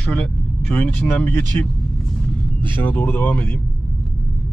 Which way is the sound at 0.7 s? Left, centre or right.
Left.